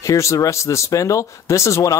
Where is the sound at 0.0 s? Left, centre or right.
Left.